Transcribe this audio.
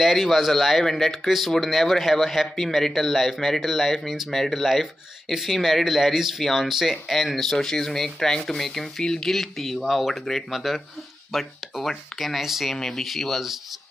Larry was alive and that Chris would never have a happy marital life. Marital life means married life. If he married Larry's fiancée Ann. So she's trying to make him feel guilty. Wow, what a great mother. But what can I say? Maybe she was